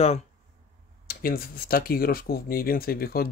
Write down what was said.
Więc z takich rożków mniej więcej wychodzi.